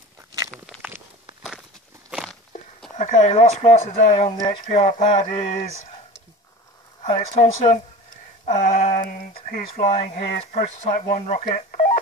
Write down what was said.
Okay, last flight today on the HPR pad is Alex Thompson, and he's flying his Prototype 1 rocket.